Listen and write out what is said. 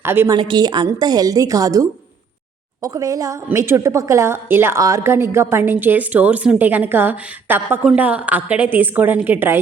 అవి మనకి అంత హెల్దీ కాదు. ఒకవేళ మీ చుట్టుపక్కల ఇలా ఆర్గానిక్గా పండించే స్టోర్స్ ఉంటే కనుక తప్పకుండా అక్కడే తీసుకోవడానికి ట్రై.